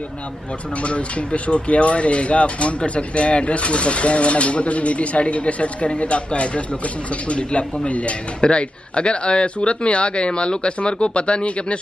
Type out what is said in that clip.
अपना WhatsApp number और screen पे शो किया हुआ रहेगा, आप फ़ोन कर सकते हैं, एड्रेस पूछ सकते हैं, वरना गूगल पे भी VT sari करके सर्च करेंगे तो आपका एड्रेस, लोकेशन सब कुछ डिटेल आपको मिल जाएगा। राइट। अगर सूरत में आ गए हैं, मान लो कस्टमर को पता नहीं है कि अपने